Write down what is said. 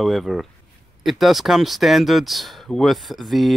However, it does come standard with the